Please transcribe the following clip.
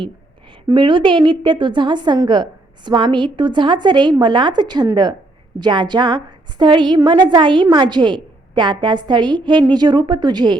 मिळू दे नित्य तुझा संग, स्वामी तुझाच रे मलाच छंद. ज्या ज्या स्थळी मन जाई माझे, त्या त्या स्थळी हे निजरूप तुझे.